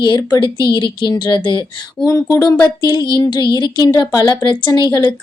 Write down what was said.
ஏற்படுத்தி இருக்கின்றது. உன் குடும்பத்தில் இன்று இருக்கின்ற பல பிரச்சனைகளுக்கு.